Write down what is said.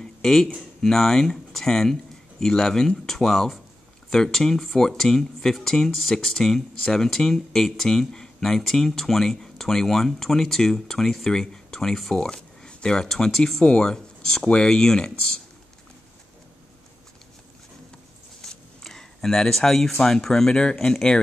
8, 9, 10, 11, 12, 13, 14, 15, 16, 17, 18, 19, 20, 21, 22, 23, 24. There are 24 square units. And that is how you find perimeter and area.